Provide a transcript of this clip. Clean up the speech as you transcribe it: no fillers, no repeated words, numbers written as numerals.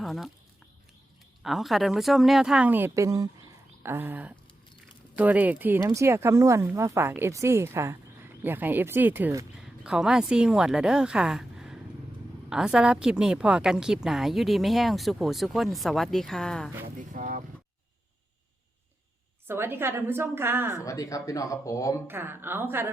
เอาเนาะ เอาค่ะท่านผู้ชมแนวทางนี่เป็น ตัวเลขที่น้ำเชี่ยคำนวณมาฝาก FC ค่ะ อยากให้ FC ถือเขามาซีงวดละเด้อค่ะ เอาสำหรับคลิปนี้พอกันคลิปหนาอยู่ดีไม่แห้งสุขูสุคนสวัสดีค่ะ สวัสดีครับ สวัสดีค่ะท่านผู้ชมค่ะ สวัสดีครับพี่น้องครับผม ค่ะ เอาค่ะ